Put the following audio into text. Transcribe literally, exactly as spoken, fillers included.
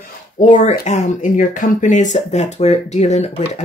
Or um, in your companies that were dealing with.